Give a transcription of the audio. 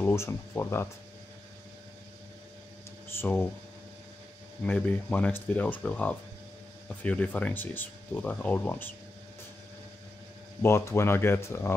Solution for that. So maybe my next videos will have a few differences to the old ones. But when I get